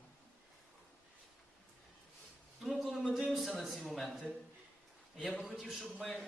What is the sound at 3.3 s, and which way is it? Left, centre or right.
A man's voice, centre.